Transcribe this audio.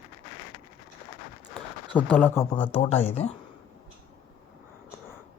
ಸುತ್ತಲೂ ಅಕ್ಕಪಕ್ಕ ತೋಟ ಇದೆ.